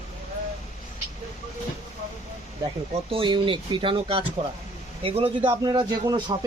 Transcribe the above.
দেখেন কত ইউনিক পিঠানো কাজ করা। এগুলো যদি আপনারা যে কোনো শপে